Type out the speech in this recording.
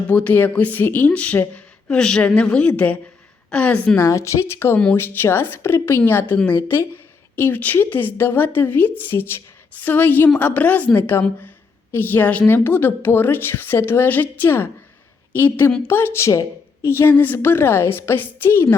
Бути як усі інші вже не вийде, а значить, комусь час припиняти нити і вчитись давати відсіч своїм образникам. Я ж не буду поруч все твоє життя, і тим паче я не збираюсь постійно.